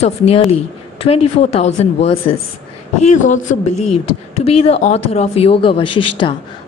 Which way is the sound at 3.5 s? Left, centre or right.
Left.